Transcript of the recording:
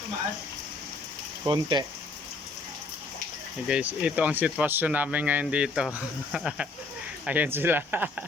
Konti. Hey guys, ito ang sitwasyon namin ngayon dito. Ayan sila.